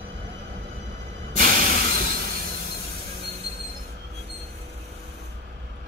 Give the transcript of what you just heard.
(no speech)